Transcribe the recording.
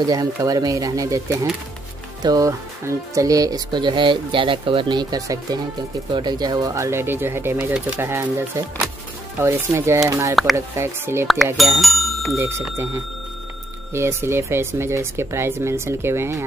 जो हम कवर में ही रहने देते हैं। तो हम चलिए इसको जो है ज़्यादा कवर नहीं कर सकते हैं क्योंकि प्रोडक्ट जो है वो ऑलरेडी जो है डैमेज हो चुका है अंदर से। और इसमें जो है हमारे प्रोडक्ट का एक स्लिप दिया गया है, देख सकते हैं ये स्लिप है। इसमें जो इसके प्राइस मेंशन किए हुए हैं।